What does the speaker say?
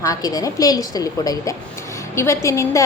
ಹಾಕಿದ್ದೇನೆ, ಪ್ಲೇಲಿಸ್ಟಲ್ಲಿ ಕೂಡ ಇದೆ. ಇವತ್ತಿನಿಂದ.